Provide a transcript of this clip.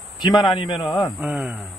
비만 아니면은. 예.